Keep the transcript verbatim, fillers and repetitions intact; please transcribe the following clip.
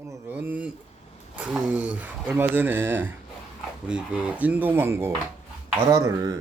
오늘은 그 얼마 전에 우리 그 인도망고 발화를.